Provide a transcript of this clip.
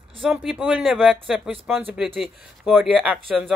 Some people will never accept responsibility for their actions.